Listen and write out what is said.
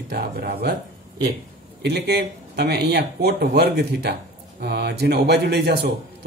Theta બરાબર 1. એટલે કે તમે અહીંયા કોટ વર્ગ થીટા જેને ઓબાજુ લઈ જશો.